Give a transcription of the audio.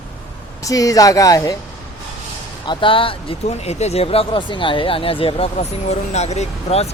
अशी ही जागा आहे. आता जिथून इथे झेब्रा क्रॉसिंग आहे आणि या झेब्रा क्रॉसिंगवरून नागरिक क्रॉस.